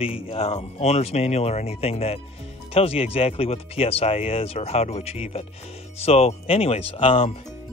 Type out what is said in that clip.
The owner's manual or anything that tells you exactly what the PSI is or how to achieve it. So anyways,